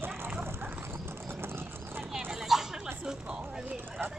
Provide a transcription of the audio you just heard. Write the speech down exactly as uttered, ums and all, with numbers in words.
Căn nhà này là chắc rất là xưa cổ.